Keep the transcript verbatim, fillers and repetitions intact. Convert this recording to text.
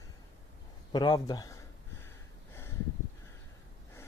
Правда.